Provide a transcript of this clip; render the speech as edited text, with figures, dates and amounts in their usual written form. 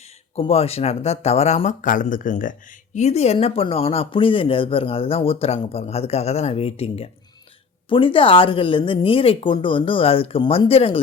கும்பாபிஷேகம் நடந்தால் தவறாமல் கலந்துக்குங்க. இது என்ன பண்ணுவாங்கன்னா, புனித நீர் அது பாருங்கள், அதுதான் ஊற்றுறாங்க பாருங்கள். அதுக்காக தான் நான் வெயிட்டிங்க. புனித ஆறுகள்லேருந்து நீரை கொண்டு வந்து அதுக்கு மந்திரங்கள்.